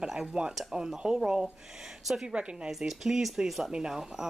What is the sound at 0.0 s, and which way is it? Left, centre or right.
Speech, centre.